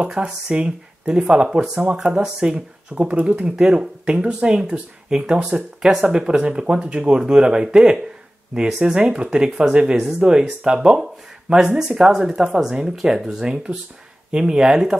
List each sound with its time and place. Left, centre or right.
0.1 s speech: centre